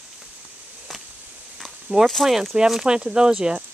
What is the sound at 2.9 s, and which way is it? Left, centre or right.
Speech, centre.